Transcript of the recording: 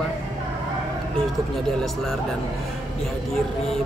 Di YouTube-nya dia Leslar dan dihadiri.